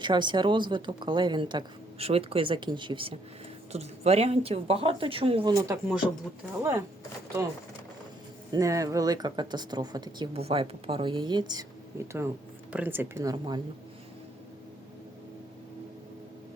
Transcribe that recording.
Почався розвиток, але він так швидко і закінчився. Тут варіантів багато, чому воно так може бути, але то невелика катастрофа. Таких буває по пару яєць, і то, в принципі, нормально.